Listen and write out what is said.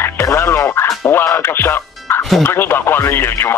Ɛna no wo ankasa wopanyin baako a no yɛ adwuma.